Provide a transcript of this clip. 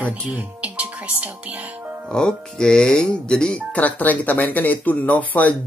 June. Into Christopia. Oke, jadi karakter yang kita mainkan yaitu Nova.